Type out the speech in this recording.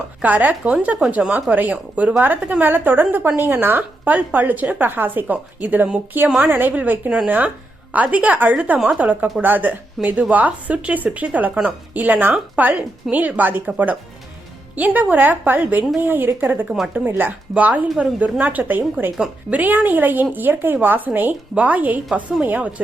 கரை கொஞ்சம் கொஞ்சமா குறையும். ஒரு வாரத்துக்கு மேல தொடர்ந்து பண்ணீங்கன்னா பல் பளிச்சுன்னு பிரகாசிக்கும். இதுல முக்கியமா நினைவில் வைக்கணும்னா அதிக அழுத்தமா துலக்க கூடாது. மெதுவா சுற்றி சுற்றி துலக்கணும். இல்லனா பல் மீள் பாதிக்கப்படும். இந்த முறை பல் வெண்மையா இருக்கிறதுக்கு மட்டும் இல்ல, வாயில் வரும் துர்நாற்றத்தையும் குறைக்கும். பிரியாணி இலையின் இயற்கை வாசனை வாயை பசுமையா வச்சு.